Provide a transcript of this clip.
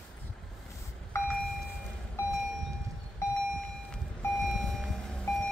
(no speech)